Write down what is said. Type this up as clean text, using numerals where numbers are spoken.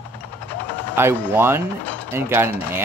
I won and got an